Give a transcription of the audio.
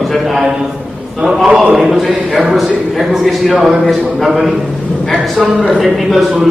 Result आएन। तर अब भनेको चाहिँ एडभोकेसी र अवेरनेस भन्दा पनि एक्सन र टेक्निकल सोल्युसन।